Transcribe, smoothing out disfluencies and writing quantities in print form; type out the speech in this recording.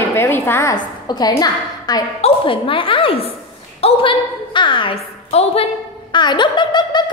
Very fast. Okay, now I open my eyes. Open eyes. Open eye. Đức, Đức, Đức, Đức.